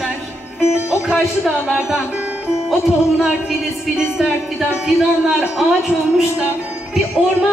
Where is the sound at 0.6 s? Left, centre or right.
Left.